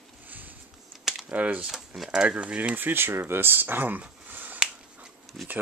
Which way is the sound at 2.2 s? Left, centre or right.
Right.